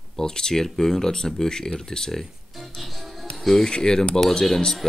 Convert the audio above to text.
Kiçik R, böyüyün radiusuna böyük R desək. Böyük R-in balaca R-ə nisbəti.